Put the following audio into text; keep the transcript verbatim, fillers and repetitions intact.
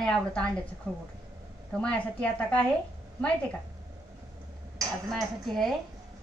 नाही आवडत अंड्याचं खळगुट. तर माझ्यासाठी आता काय आहे माहिती आहे का? आज माझ्यासाठी आहे.